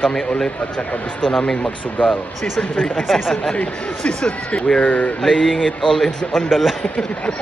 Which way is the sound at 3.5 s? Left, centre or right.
Left.